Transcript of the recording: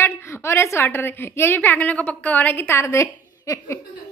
और ये स्वेटर ये भी फेंकने को पक्का हो रहा है कि तार दे।